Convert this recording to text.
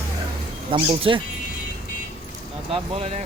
দাম বলছে? দাম বলে।